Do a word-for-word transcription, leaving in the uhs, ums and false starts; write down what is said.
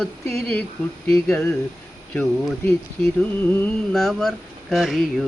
ഒത്തിരി കുട്ടികൾ ചോദിച്ചിരുന്നവർ കറിയൂ.